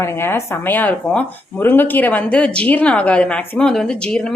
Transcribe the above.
பாருங்க, செமையாக இருக்கும். முருங்கைக்கீரை வந்து ஜீரணம் ஆகாது மேக்ஸிமம், அது வந்து ஜீரணமே.